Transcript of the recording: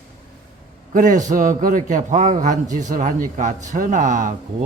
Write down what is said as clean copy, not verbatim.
그래서 그렇게 포악한 짓을 하니까 천하.